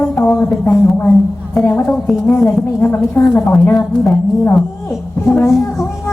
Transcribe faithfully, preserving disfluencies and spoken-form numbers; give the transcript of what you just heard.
ตองเป็นแฟนของมัน แสดงว่าต้องจริงแน่เลยถ้าไม่อย่างนั้นมันไม่กล้ามาต่อยหน้าพี่แบบนี้หรอก พี่ ใช่ไหม เชื่อเขาง่